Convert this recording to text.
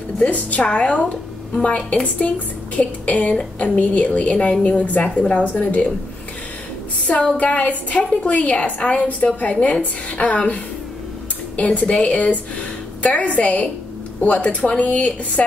This child, my instincts kicked in immediately and I knew exactly what I was going to do. So guys, technically, yes, I am still pregnant. And today is Thursday, what, the 27th?